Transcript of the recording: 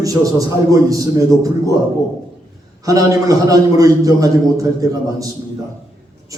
주셔서 살고 있음에도 불구하고 하나님을 하나님으로 인정하지 못할 때가 많습니다.